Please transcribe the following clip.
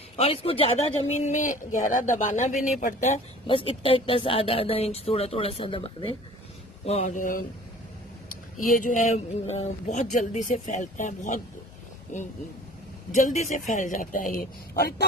और इसको ज्यादा जमीन में गहरा दबाना भी नहीं पड़ता है, बस इतना इतना सा आधा आधा इंच थोड़ा थोड़ा सा दबा दें। और ये जो है बहुत जल्दी से फैलता है, बहुत जल्दी से फैल जाता है ये। और इतना।